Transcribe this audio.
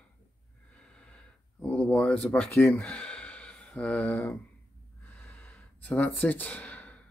All the wires are back in. So that's it.